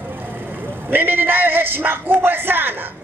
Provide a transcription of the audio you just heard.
Mimi ninayo heshima kubwa sana.